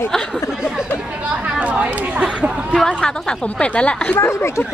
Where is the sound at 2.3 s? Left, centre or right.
Centre.